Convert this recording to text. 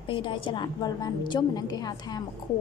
ពេលដែលចល័តវិលបានមួយជុំអាហ្នឹងគេហៅថាមួយខួប។